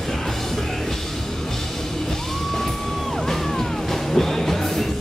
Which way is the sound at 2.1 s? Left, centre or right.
Centre.